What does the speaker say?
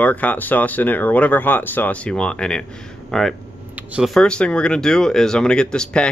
Dark hot sauce in it, or whatever hot sauce you want in it. Alright, so the first thing we're going to do is I'm going to get this package.